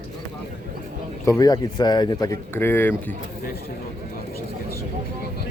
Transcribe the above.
To wy jakiej cenie takie krymki? 200 zł za wszystkie trzy.